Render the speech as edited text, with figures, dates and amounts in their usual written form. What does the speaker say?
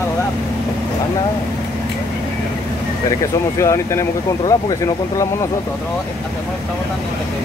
Más nada. Pero es que somos ciudadanos y tenemos que controlar, porque si no controlamos nosotros. Nosotros hacemos el trabajo también.